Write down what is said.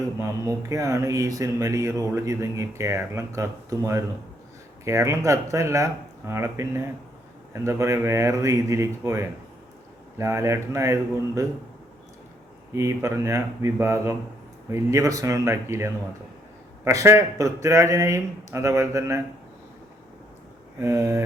മമ്മൂക്കയാണ് ഈ സിനിമയിൽ ഈ റോള് ചെയ്തെങ്കിൽ കേരളം കത്തുമായിരുന്നു. കേരളം കത്തല്ല, ആളെ പിന്നെ എന്താ പറയുക, വേറെ രീതിയിലേക്ക് പോയാണ്. ലാലേട്ടനായതുകൊണ്ട് ഈ പറഞ്ഞ വിഭാഗം വലിയ പ്രശ്നങ്ങളുണ്ടാക്കിയില്ല എന്ന് മാത്രം. പക്ഷേ പൃഥ്വിരാജിനെയും അതേപോലെ തന്നെ.